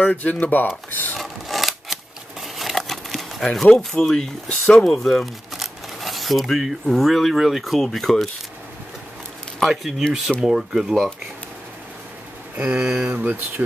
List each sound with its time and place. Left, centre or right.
0.0 s speech: left
1.1 s a sound: centre
3.7 s speech: centre
9.7 s speech: centre
12.5 s speech: right